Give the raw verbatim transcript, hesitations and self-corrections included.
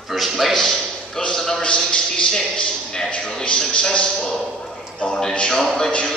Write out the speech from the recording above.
First place goes to number sixty-six, Naturally Successful, owned and shown by Julie.